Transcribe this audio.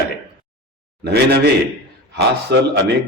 आहे. नव्हे नव्हे, हा सल अनेक.